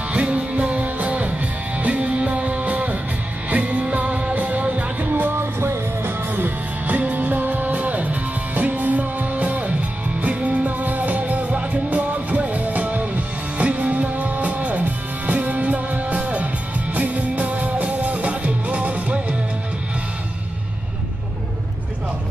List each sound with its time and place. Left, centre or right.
0.1 s music: right